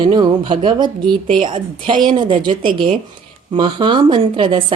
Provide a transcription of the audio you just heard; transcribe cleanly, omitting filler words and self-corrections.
ಭಗವದ್ಗೀತೆಯ ಅಧ್ಯಯನದ ಜೊತೆಗೆ ಮಹಾಮಂತ್ರದ.